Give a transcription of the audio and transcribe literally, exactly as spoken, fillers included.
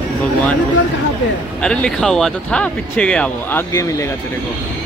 भगवान कहाँ पे है? अरे लिखा हुआ तो था, पीछे गया वो, आगे मिलेगा तेरे को।